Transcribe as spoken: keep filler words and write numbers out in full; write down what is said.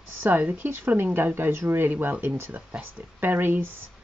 So the Kitsch Flamingo goes really well into the festive berries.